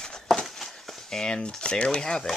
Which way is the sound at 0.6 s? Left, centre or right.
Centre.